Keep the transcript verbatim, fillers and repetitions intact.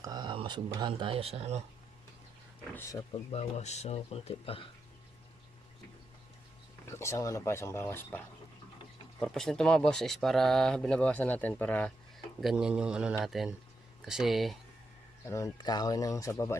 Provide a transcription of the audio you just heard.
Baka masubrahan tayo sa ano, sa pagbawas. So konti pa. Isang ano pa, isang bawas pa. Purpose nito mga boss is para binabawasan natin para ganyan yung ano natin. Kasi ano, kahoy ng sa baba.